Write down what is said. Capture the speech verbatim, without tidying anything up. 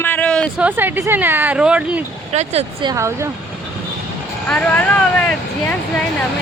મારો સોસાયટી છે ને, આ રોડની ટચ જ છે હાવ. જો હારું, હાલો હવે જ્યાં જાય ને અમે.